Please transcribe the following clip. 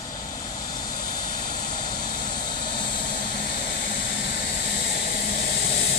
(no speech)